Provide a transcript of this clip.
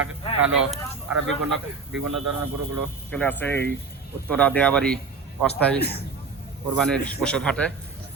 কালো, আরো বিভিন্ন বিভিন্ন ধরনের গরুগুলো চলে আসে এই উত্তরা দিয়াবাড়ি অস্থায়ী কোরবানির পশুর হাটে।